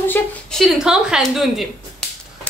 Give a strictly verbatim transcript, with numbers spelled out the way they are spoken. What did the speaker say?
شیرین تو هم خندوندیم.